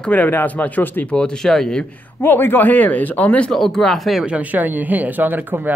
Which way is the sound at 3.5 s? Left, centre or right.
Centre.